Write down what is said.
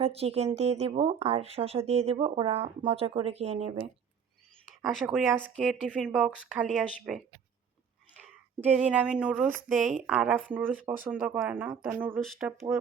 Chicken দিয়ে দিব আর শসা দিয়ে দিব, ওরা মজা করে খেয়ে নেবে। আশা করি আজকে টিফিন বক্স খালি আসবে। যেদিন আমি নুডলস দেই, আরাফ নুডলস পছন্দ করে না, তো নুডলসটা।